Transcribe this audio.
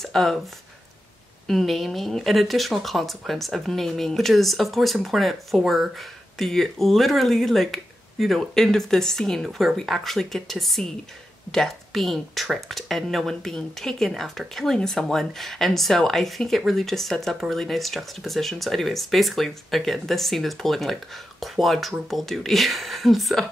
Of naming, an additional consequence of naming, which is of course important for the literally, like, you know, end of this scene where we actually get to see death being tricked and no one being taken after killing someone. And so I think it really just sets up a really nice juxtaposition. So anyways, basically, again, this scene is pulling like quadruple duty. And so.